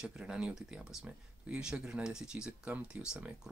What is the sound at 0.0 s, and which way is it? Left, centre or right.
Speech, centre.